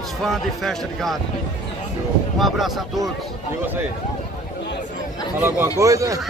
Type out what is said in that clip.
Fãs de festa de gado. Um abraço a todos. E você? Fala alguma coisa?